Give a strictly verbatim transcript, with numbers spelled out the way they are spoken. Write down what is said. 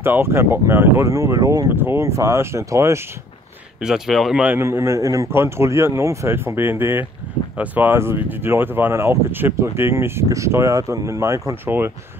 Da auch keinen Bock mehr. Ich wurde nur belogen, betrogen, verarscht, enttäuscht. Wie gesagt, ich war ja auch immer in einem, in einem kontrollierten Umfeld vom B N D. Das war also, die, die Leute waren dann auch gechippt und gegen mich gesteuert und mit Mind Control.